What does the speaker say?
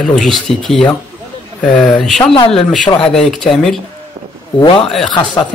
لوجستيكية. إن شاء الله المشروع هذا يكتمل، وخاصة.